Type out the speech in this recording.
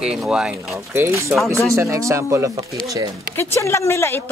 Wine. Okay, so this is an example of a kitchen. Kitchen lang nila ito.